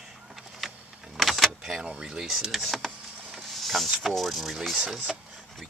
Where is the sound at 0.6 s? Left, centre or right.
Centre.